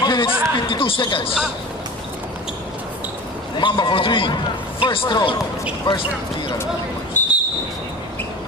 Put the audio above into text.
Minutes, 52 seconds. Mamba for three. First throw. First tira.